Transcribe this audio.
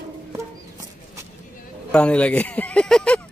आने लगे।